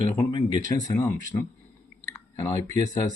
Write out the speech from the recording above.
Telefonu ben geçen sene almıştım. Yani IPS.